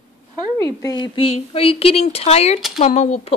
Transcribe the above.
Hurry, baby. Are you getting tired? Mama will put